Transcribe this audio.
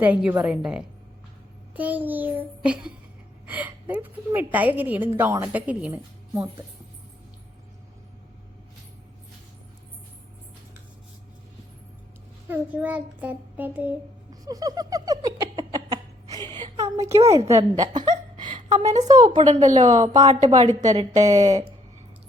Thank you പറയണ്ടേ? Thank you. മിഠായിയൊക്കെ ഇരിക്കണ്, ഡോണറ്റൊക്കെ ഇരിക്കണ് മൂത്ത്. നമുക്ക് വറുത്തത്. അമ്മയ്ക്ക് വാരിത്തരണ്ട. അമ്മേനെ സോപ്പിടണ്ടല്ലോ, പാട്ട് പാടിത്തരട്ടെ.